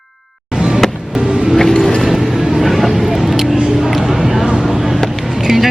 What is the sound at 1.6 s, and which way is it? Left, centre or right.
Music, centre.